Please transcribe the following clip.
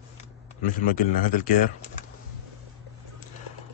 مثل ما قلنا هذا الجير.